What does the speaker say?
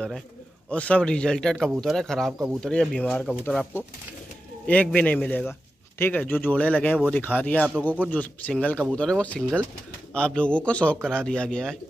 है और सब रिजल्टेड कबूतर है, ख़राब कबूतर या बीमार कबूतर आपको एक भी नहीं मिलेगा, ठीक है। जो जोड़े लगे हैं वो दिखा दिया आप लोगों को, जो सिंगल कबूतर है वो सिंगल आप लोगों को शौक करा दिया गया है।